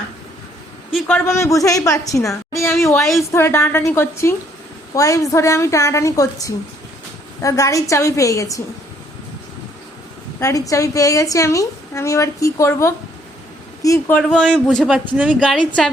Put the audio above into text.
কি করবো আমি বুঝেই পাচ্ছি না। আমি ওয়াইপস ধরে টানাটানি করছি, ওয়াইপস ধরে আমি টানাটানি করছি। গাড়ির চাবি পেয়ে গেছি, গাড়ির চাবি পেয়ে গেছি আমি। আমি এবার কি করব, কি করব আমি বুঝে পাচ্ছি না। আমি গাড়ির চাবি।